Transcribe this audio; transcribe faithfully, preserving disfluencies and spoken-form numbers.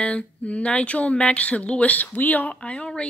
And Nigel, Max, and Lewis, we are I already.